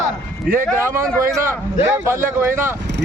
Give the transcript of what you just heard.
ఏ గ్రామానికి పోయినా, ఏ పల్లెకు పోయినా.